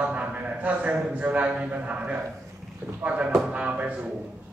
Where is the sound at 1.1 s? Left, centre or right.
Right.